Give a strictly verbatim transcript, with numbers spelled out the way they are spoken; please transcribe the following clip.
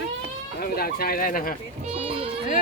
ไม่ได้ใช้ได้นะฮะ